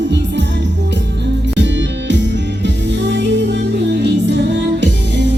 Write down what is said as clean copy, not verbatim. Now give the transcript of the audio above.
อีสานกว้าง ไผว่าเมืองอีสานแห้ง